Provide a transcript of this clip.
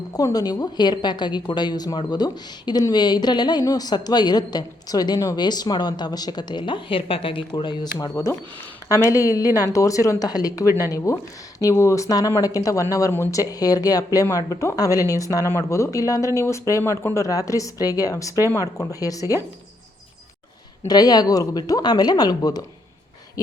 ರುಬ್ಕೊಂಡು ನೀವು ಹೇರ್ ಪ್ಯಾಕಾಗಿ ಕೂಡ ಯೂಸ್ ಮಾಡ್ಬೋದು. ಇದರಲ್ಲೆಲ್ಲ ಇನ್ನೂ ಸತ್ವ ಇರುತ್ತೆ. ಸೊ ಇದೇನು ವೇಸ್ಟ್ ಮಾಡುವಂಥ ಅವಶ್ಯಕತೆ ಇಲ್ಲ, ಹೇರ್ ಪ್ಯಾಕಾಗಿ ಕೂಡ ಯೂಸ್ ಮಾಡ್ಬೋದು. ಆಮೇಲೆ ಇಲ್ಲಿ ನಾನು ತೋರಿಸಿರುವಂತಹ ಲಿಕ್ವಿಡ್ನ ನೀವು ಸ್ನಾನ ಮಾಡೋಕ್ಕಿಂತ 1 ಅವರ್ ಮುಂಚೆ ಹೇರ್ಗೆ ಅಪ್ಲೈ ಮಾಡಿಬಿಟ್ಟು ಆಮೇಲೆ ನೀವು ಸ್ನಾನ ಮಾಡ್ಬೋದು. ಇಲ್ಲಾಂದರೆ ನೀವು ಸ್ಪ್ರೇ ಮಾಡಿಕೊಂಡು ರಾತ್ರಿ ಸ್ಪ್ರೇ ಮಾಡಿಕೊಂಡು ಹೇರ್ಸಿಗೆ ಡ್ರೈ ಆಗೋವರೆಗೂ ಬಿಟ್ಟು ಆಮೇಲೆ ಮಲಗ್ಬೋದು.